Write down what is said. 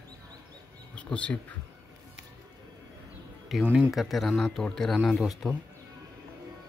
उसको सिर्फ ट्यूनिंग करते रहना, तोड़ते रहना दोस्तों।